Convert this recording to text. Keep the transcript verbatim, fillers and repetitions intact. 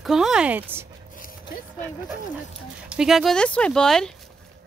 Got? This way, we're going this way. We gotta go this way, bud.